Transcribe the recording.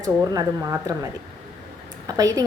ചോറിന് അത് മാത്രം മതി. അപ്പോൾ ഇത്.